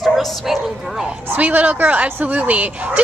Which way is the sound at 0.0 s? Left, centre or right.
Centre.